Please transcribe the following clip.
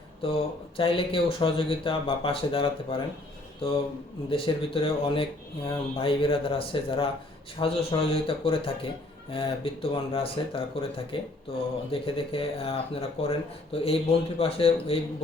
তো চাইলে কেউ সহযোগিতা বা পাশে দাঁড়াতে পারেন। তো দেশের ভিতরে অনেক ভাই বেরাদার আছে যারা সাহায্য সহযোগিতা করে থাকে, বিত্তবানরা আছে তারা করে থাকে। তো দেখে দেখে আপনারা করেন। তো এই বোনটির পাশে এই।